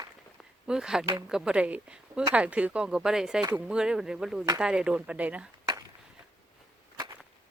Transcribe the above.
มือข้างหนึ่งก็บ่ได้มือข้างถือกล้องก็บ่ได้ใส่ถุงมือได้บัดนี้บ่รู้สิถ่ายได้โดนปานใดนะ